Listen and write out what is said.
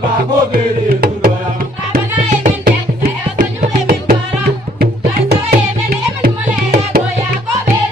Ko bere.